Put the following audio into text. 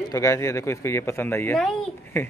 तो गाइस ये देखो, इसको ये पसंद आई है। नहीं।